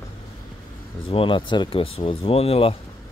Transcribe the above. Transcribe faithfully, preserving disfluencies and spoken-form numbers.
Zvona crkve su odzvonila.